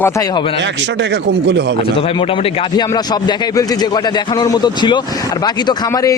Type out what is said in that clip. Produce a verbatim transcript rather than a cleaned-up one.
কথাই হবে না নাকি? একশো টাকা কম করলে হবে না। আচ্ছা, তো ভাই মোটামুটি গাভী আমরা সব দেখাই ফেলছি যে কয়টা দেখানোর মতো ছিল, আর বাকি তো খামারে।